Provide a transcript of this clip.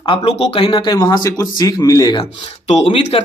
आप लोग को कहीं ना कहीं वहां से कुछ सीख मिलेगा। तो उम्मीद करता